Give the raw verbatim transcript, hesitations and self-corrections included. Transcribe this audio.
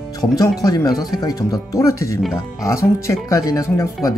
점점 커지면서 색깔이 좀 더 또렷해집니다. 아성체까지는 성장속도가.